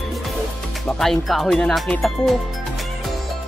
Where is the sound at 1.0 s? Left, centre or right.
Centre.